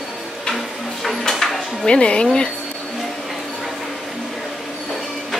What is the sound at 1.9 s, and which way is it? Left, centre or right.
Speech, left.